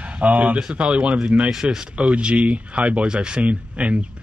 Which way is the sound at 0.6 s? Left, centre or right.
Right.